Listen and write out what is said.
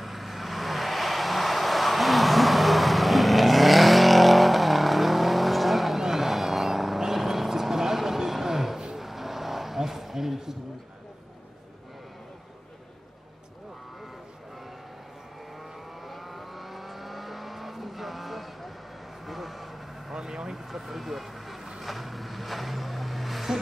Startnummer 51, Wagner Peter auf einem Subaru.